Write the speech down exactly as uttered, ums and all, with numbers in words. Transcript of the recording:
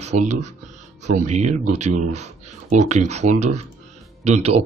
Folder. From here, go to your working folder. Don't open.